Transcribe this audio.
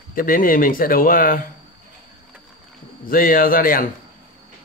Tiếp đến thì mình sẽ đấu dây ra đèn.